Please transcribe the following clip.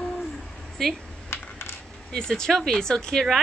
See? It's a chubby, so cute, right?